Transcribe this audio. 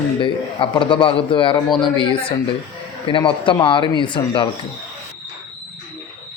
ഉണ്ട്. അപ്പുറത്തെ ഭാഗത്ത് വേറെ 3 പീസ് ഉണ്ട്. പിന്നെ മൊത്തം 6 പീസ് ഉണ്ട് ആൾക്ക്.